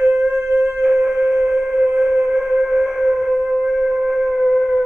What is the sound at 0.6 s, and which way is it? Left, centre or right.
Music, right.